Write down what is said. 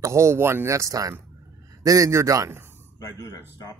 The whole one next time. Then you're done. What I do is I stop.